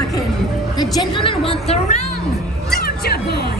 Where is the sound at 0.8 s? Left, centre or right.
Centre.